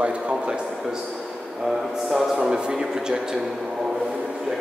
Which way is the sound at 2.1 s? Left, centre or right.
Centre.